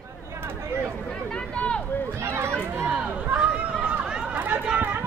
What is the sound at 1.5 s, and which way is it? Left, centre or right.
Speech, centre.